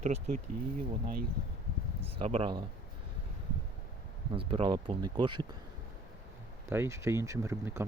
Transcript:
Ростуть, і вона їх забрала. Назбирала повний кошик. Та й ще іншим грибникам.